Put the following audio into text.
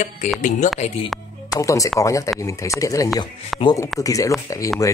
Cái bình nước này thì trong tuần sẽ có nhá, tại vì mình thấy xuất hiện rất là nhiều, mua cũng cực kỳ dễ luôn, tại vì 10.